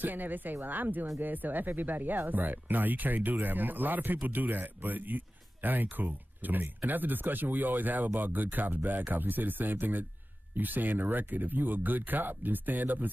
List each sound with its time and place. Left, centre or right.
0.0 s speech: right